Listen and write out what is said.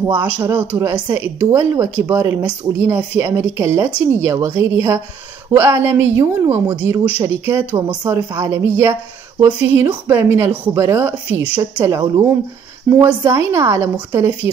وعشرات رؤساء الدول وكبار المسؤولين في أمريكا اللاتينية وغيرها، وأعلاميون ومديرو شركات ومصارف عالمية، وفيه نخبة من الخبراء في شتى العلوم موزعين على مختلف.